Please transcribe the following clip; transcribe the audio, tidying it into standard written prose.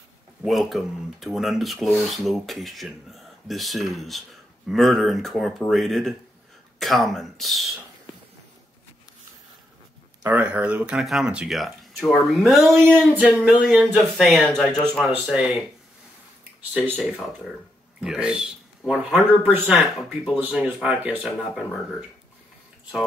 Welcome to an undisclosed location. This is Murder Incorporated Comments. All right, Harley, what kind of comments you got? To our millions and millions of fans, I just want to say, stay safe out there. Okay? Yes. 100% of people listening to this podcast have not been murdered. So.